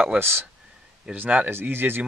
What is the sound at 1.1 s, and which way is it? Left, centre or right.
Speech, right.